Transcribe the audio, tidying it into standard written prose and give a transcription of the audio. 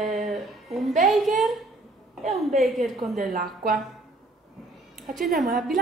Un becher e un becher con dell'acqua. Accendiamo la bilancia.